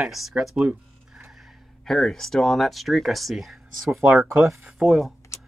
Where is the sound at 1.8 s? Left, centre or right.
Centre.